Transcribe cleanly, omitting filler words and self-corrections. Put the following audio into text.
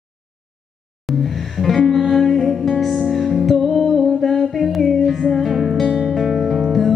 Mas toda a beleza.